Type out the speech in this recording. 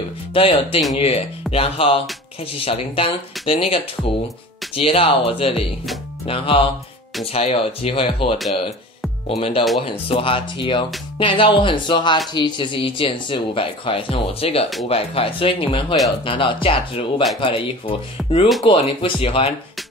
都有订阅，然后开启小铃铛的那个图截到我这里，然后你才有机会获得我们的我很梭哈 T 哦。那你知道我很梭哈 T 其实一件是500块，像我这个500块，所以你们会有拿到价值500块的衣服。如果你不喜欢。